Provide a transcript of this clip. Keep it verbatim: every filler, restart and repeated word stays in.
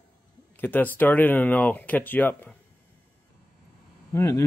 Get that started and I'll catch you up. All right,